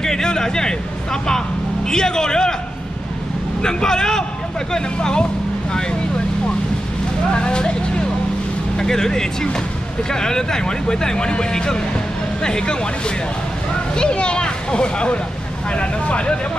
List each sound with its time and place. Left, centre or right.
0.0 s speech: centre
1.9 s speech: centre
3.6 s speech: centre
7.3 s speech: left
8.7 s speech: centre
13.9 s speech: left